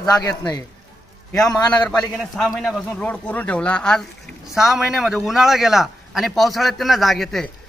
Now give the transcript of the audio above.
जाग येत नाही. या महानगरपालिकेने 6 महिन्यापासून रोड करून ठेवला. आज 6 महिन्यामध्ये उन्हाळा गेला आणि पावसाळ्यात त्यांना जाग येते.